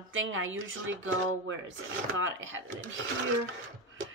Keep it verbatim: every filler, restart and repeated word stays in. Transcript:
Thing I usually go, where is it? I thought I had it in here.